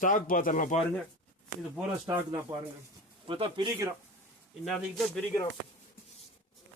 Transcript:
Stock பார்த்துடலாம் பாருங்க. இது பூரா ஸ்டாக் தான் பாருங்க. இப்போ தான் பிரிக்கிறோம், இன்னைக்கு தான் பிரிக்கிறோம்.